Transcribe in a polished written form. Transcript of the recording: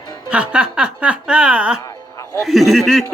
하하하하하.